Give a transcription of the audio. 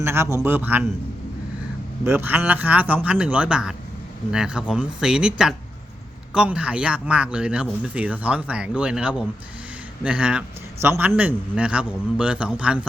นะครับผมเบอร์พัน เบอร์พันราคา 2,100 บาทนะครับผมสีนี่จัด กล้องถ่ายยากมากเลยนะครับผมเป็นสีสะท้อนแสงด้วยนะครับผม นะฮะ2001นะครับผมเบอร์ 2,000